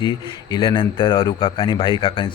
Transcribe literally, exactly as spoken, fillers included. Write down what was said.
इल्यानंतर अरू काका आणि भाई काकांनी.